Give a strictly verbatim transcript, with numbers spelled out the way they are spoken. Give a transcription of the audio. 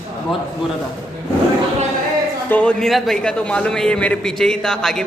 बहुत बुरा था। तो निनाद भाई का तो मालूम है, ये मेरे पीछे ही था, आगे।